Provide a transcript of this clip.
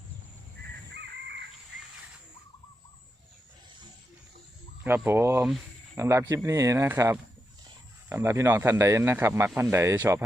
ครับผมสำหรับคลิปนี้นะครับ สำหรับพี่น้องท่านใดนะครับ มักพันธุ์ใดชอบ